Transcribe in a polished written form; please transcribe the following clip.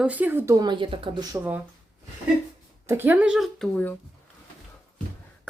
У всіх вдома є така душова. Так я не жартую.